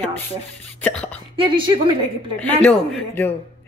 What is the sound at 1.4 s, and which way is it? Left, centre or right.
Speech, right.